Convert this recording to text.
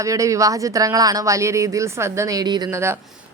വിവാഹ ചിത്രങ്ങളാണ് വലിയ രീതിയിൽ ശ്രദ്ധ നേടിയിരുന്നത്.